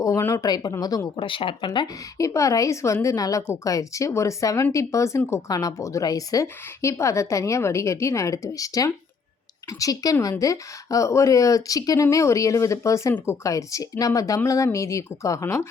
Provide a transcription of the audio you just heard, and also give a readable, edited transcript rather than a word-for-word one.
ஒவ்வொன்றும் ட்ரை பண்ணும்போது உங்கள் கூட ஷேர் பண்ணுறேன். இப்போ ரைஸ் வந்து நல்லா குக் ஆயிடுச்சு. ஒரு 70% குக் ஆனால் போதும் ரைஸு. இப்போ அதை தனியாக வடிகட்டி நான் எடுத்து வச்சிட்டேன். சிக்கன் வந்து ஒரு சிக்கனுமே ஒரு 70% குக் ஆயிடுச்சு. நம்ம தம்மில் தான் மீதி குக் ஆகணும்.